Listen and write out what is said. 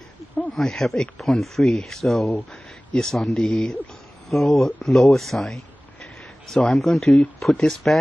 I have 8.3, so it's on the lower side. So I'm going to put this back.